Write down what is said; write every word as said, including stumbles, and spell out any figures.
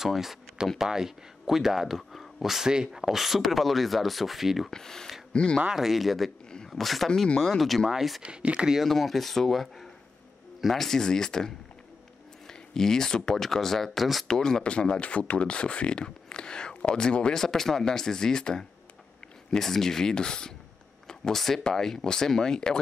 Então, pai, cuidado. Você, ao supervalorizar o seu filho, mimar ele, você está mimando demais e criando uma pessoa narcisista. E isso pode causar transtornos na personalidade futura do seu filho. Ao desenvolver essa personalidade narcisista nesses indivíduos, você pai, você mãe, é o